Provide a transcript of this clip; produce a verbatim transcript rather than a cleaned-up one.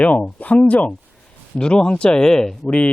황정, 누루 황자에 우리.